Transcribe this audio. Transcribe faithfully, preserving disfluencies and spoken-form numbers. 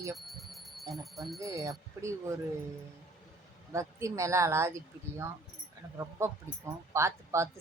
எனக்கு வந்து அப்படி ஒரு பக்தி மேலே அலாதி பிரியம். எனக்கு ரொம்ப பிடிக்கும். பார்த்து பார்த்து.